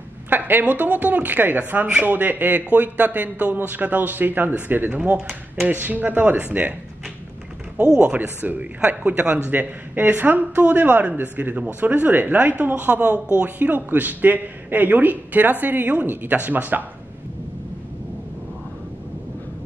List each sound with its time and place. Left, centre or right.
0.3 s a man's voice: right
7.7 s a man's voice: centre